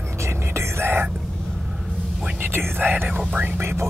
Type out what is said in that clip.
Can you do that? When you do that, it will bring people